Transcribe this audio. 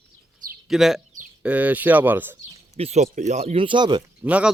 Yine şey yaparız. Bir sohbet. Ya Yunus abi ne kadar